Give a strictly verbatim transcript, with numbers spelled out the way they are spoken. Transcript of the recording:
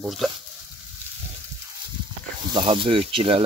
Burada daha böyük gilələr.